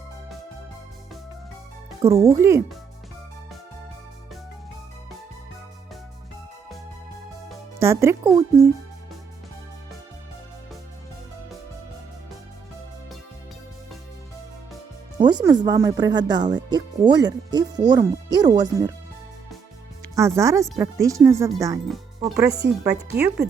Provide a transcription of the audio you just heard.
Круглі та трикутні. Ось ми з вами пригадали і колір, і форму, і розмір. А зараз практичне завдання. Попросіть батьків.